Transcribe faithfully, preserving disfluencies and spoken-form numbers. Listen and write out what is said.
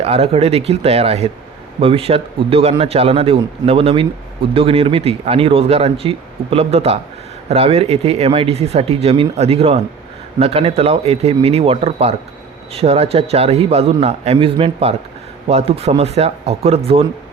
आराखडे देखील तयार आहेत. भविष्यात उद्योगांना चालना देऊन नवनवीन उद्योगनिर्मिती आणि रोजगारांची उपलब्धता, रावेर येथे M I D सीसाठी जमीन अधिग्रहण, नकाने तलाव येथे mini water park, शहराच्या चारही बाजूंना ॲम्युजमेंट पार्क, वाहतूक समस्या, हॉकर झोन.